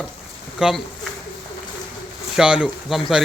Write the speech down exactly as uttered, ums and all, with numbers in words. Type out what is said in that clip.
Come Shalu സംസാരിക്കും.